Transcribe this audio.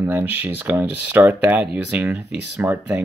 And then she's going to start that using the SmartThings